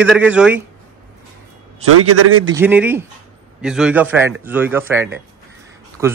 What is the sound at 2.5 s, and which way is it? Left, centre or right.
Speech, centre.